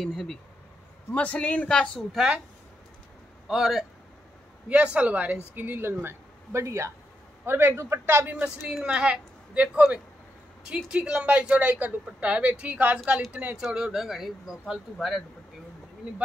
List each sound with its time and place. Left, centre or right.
0.0 s speech: centre
1.1 s a man's voice: centre
3.4 s speech: centre
4.6 s a man's voice: centre; by 8.3 s right
8.3 s speech: centre
13.6 s speech: centre